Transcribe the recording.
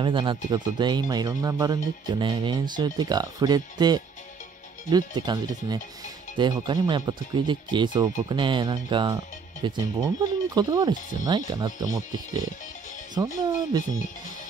メだなってことで、今いろんなバルーンデッキをね、練習ってか、触れてるって感じですね。で、他にもやっぱ得意デッキ、そう、僕ね、なんか、別にボンバルにこだわる必要ないかなって思ってきて、そんな別に、